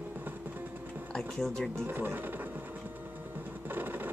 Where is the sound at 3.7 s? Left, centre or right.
Right.